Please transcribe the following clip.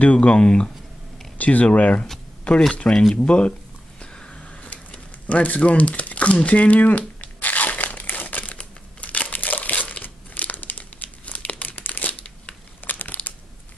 Dewgong, which is a rare. Pretty strange, but let's go and continue.